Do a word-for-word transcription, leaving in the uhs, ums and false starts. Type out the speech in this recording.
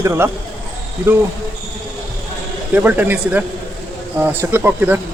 ಇದ್ರಲ್ಲ, ಇದು table tennis ಇದೆ, ಶಟ್ಲ್ ಕಾಕ್ ಇದೆ.